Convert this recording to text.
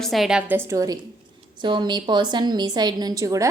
Side of the story. So me person me side నుంచి కూడా.